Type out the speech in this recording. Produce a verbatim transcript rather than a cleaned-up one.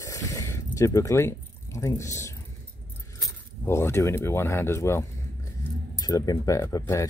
Typically, I think it's, oh, doing it with one hand as well. Should have been better prepared.